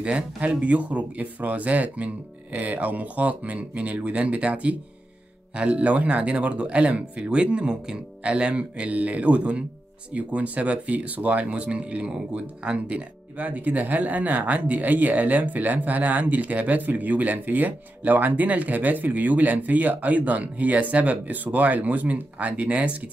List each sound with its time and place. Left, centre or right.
0.0 s speech: right